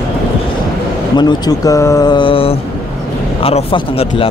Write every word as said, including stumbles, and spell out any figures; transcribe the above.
Menuju ke Arafah tanggal delapan.